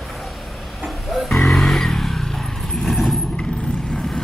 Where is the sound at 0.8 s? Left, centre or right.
Centre.